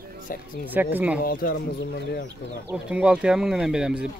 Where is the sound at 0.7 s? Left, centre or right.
Centre.